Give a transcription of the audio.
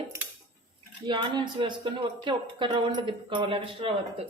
ఈ ఆనియన్స్ వేసుకొని ఒకే ఒక్క రౌండ్ తిప్పుకోవాలి, ఎక్స్ట్రా వద్దు.